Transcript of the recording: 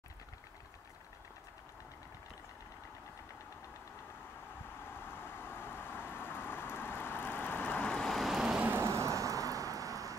(no speech)